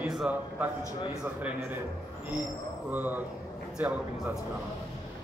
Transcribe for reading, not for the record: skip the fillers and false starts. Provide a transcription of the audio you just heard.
I za takmičare, i za trenere, i cela organizacija.